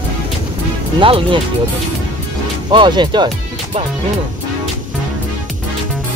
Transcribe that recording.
Na linha aqui, ó. Ó, gente, olha, que bacana.